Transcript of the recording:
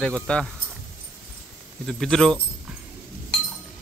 ಗೊತ್ತಾ, ಇದು ಬಿದಿರು.